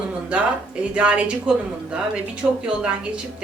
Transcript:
Konumunda, idareci konumunda ve birçok yoldan geçip de.